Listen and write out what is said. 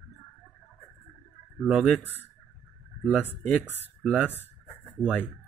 Log x plus x plus y.